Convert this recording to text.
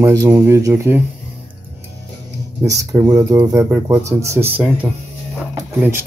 Mais um vídeo aqui desse carburador Weber 460. O cliente.